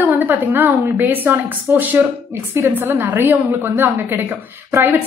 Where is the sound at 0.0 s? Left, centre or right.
Right.